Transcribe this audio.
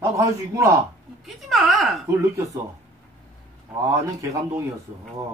나도 할 수 있구나. 웃기지 마. 그걸 느꼈어. 완전 개감동이었어.